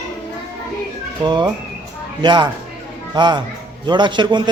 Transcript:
प ल्या. हा, जोडाक्षर कोणतं?